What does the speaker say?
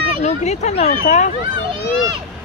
Não grita não, tá?